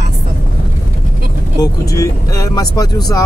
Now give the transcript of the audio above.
Um pouco de... É, mas pode usar.